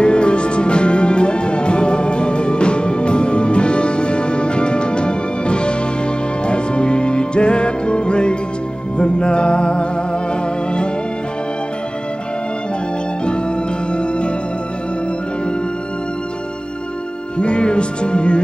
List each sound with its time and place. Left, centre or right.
0.0 s music: left
17.4 s music: left